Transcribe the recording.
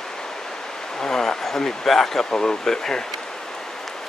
All right, let me back up a little bit here.